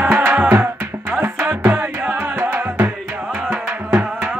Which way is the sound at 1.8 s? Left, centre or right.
Right.